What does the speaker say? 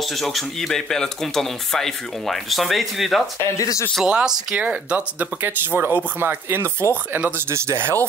Dus ook zo'n eBay pallet komt dan om 5 uur online. Dus dan weten jullie dat. En dit is dus de laatste keer dat de pakketjes worden opengemaakt in de vlog. En dat is dus de helft.